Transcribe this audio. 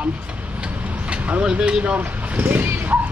Ano was Benidorm?